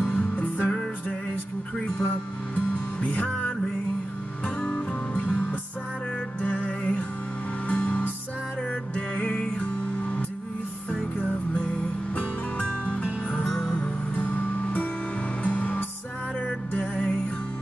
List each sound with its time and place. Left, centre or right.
0.1 s music: left
2.5 s music: left
4.6 s music: left
6.4 s music: left
9.2 s music: centre
14.1 s music: left